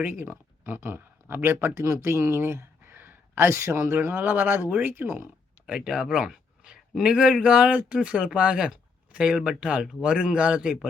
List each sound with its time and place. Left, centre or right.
0.0 s speech: right
5.6 s speech: centre